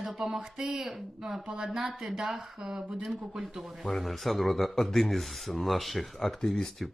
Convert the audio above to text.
Допомогти поладнати дах будинку культури. Марина Олександровна, один із наших активістів.